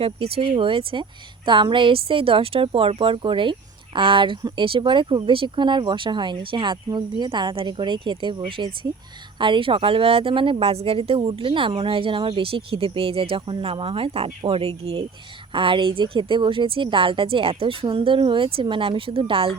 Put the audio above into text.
সব কিছুই হয়েছে। তো আমরা এসছি এই 10টার পর পর করেই। আর এসে পরে খুব বেশিক্ষণ আর বসা হয়নি, সে হাত মুখ ধুয়ে তাড়াতাড়ি করেই খেতে বসেছি। আর এই সকালবেলাতে মানে বাস গাড়িতে উঠলে না মনে হয় যেন আমার বেশি খিদে পেয়ে যায় যখন নামা হয় তারপরে গিয়েই। আর এই যে খেতে বসেছি, ডালটা যে এত সুন্দর হয়েছে, মানে আমি শুধু ডাল।